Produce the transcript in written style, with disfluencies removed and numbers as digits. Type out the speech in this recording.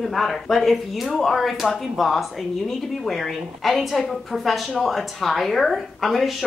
Matter. But if you are a fucking boss and you need to be wearing any type of professional attire, I'm gonna show